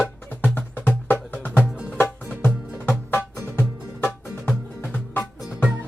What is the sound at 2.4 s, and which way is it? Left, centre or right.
Music, left.